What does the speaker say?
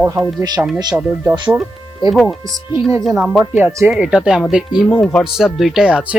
হাউজের সামনে, সদর যশোর। এবং স্ক্রিনে যে নাম্বারটি আছে এটাতে আমাদের ইমো হোয়াটসঅ্যাপ দুইটাই আছে।